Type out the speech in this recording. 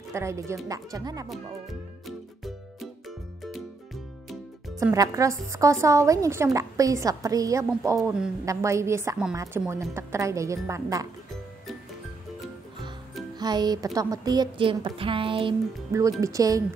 ត្រីដែលយើងដាក់ចឹងណាបងប្អូន។ សម្រាប់ស្ករសវិញ ខ្ញុំដាក់2ស្លាបព្រាបងប្អូន ដើម្បីវាសមាមាត្រជាមួយនឹងទឹកត្រីដែលយើងបានដាក់។ ហើយបន្តមកទៀត យើងបន្ថែមលួចប៊ីចេង។